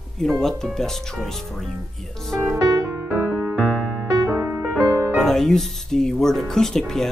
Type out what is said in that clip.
what the best choice for you is. When I use the word acoustic piano,